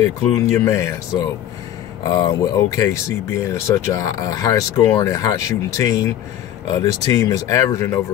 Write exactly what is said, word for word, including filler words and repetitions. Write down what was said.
Including your man. So, uh, with O K C being such a, a high scoring and hot shooting team, uh, this team is averaging over